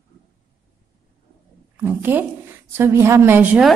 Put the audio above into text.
Okay, so we have measured.